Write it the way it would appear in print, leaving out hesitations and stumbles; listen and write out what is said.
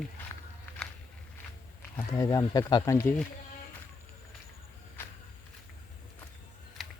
आता इथे आमच्या काकांची.